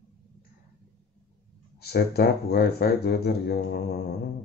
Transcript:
Set up Wi-Fi to enter your.